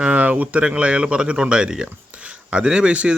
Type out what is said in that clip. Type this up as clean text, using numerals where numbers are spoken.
ഉത്തരങ്ങൾ അയാൾ പറഞ്ഞിട്ടുണ്ടായിരിക്കാം. അതിനെ ബേസ് ചെയ്ത്.